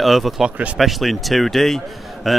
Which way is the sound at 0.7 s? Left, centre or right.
Centre.